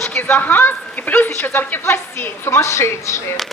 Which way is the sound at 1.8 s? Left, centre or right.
Left.